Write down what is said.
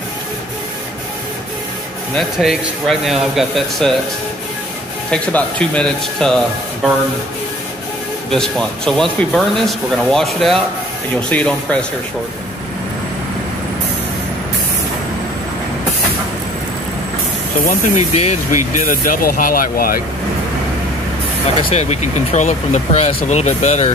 And that takes, right now I've got that set, it takes about 2 minutes to burn this one. So once we burn this, we're going to wash it out, and you'll see it on press here shortly. So one thing we did is we did a double highlight wipe. Like I said, we can control it from the press a little bit better.